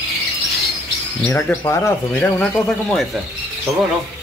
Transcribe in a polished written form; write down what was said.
Mira qué pajarazo, mira una cosa como esa. ¿Cómo no?